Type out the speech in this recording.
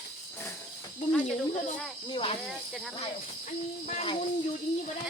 บ่มี จะดูก็ดูได้ นี่หว่า จะทำให้ อันบ้านหุ่นอยู่ที่นี่บ่ได้